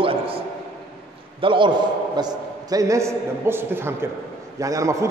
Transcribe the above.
Address. ده العرف، بس تلاقي الناس لما تبص بتفهم كده. يعني أنا المفروض.